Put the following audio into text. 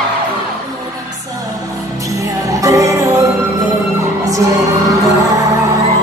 피한 외로움도 이제는 다.